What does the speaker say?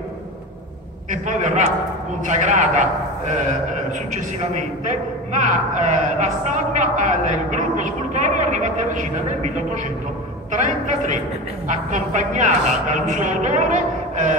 E poi verrà consacrata successivamente, ma la statua, il gruppo scultoreo arriva a Terracina nel 1833, accompagnata dal suo autore.